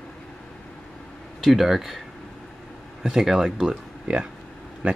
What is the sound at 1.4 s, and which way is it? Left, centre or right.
Speech, centre.